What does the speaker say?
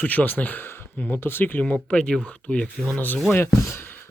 Сучасних мотоциклів, мопедів, хто як його називає.